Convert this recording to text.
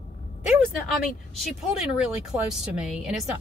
There was no, I mean, she pulled in really close to me, and it's not,